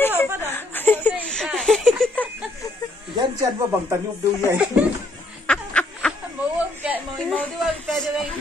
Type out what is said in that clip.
Gen chian va bang tan up deuh hiai.